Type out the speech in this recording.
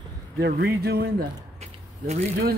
They're redoing the.